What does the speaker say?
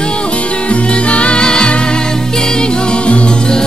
Older and I'm getting older.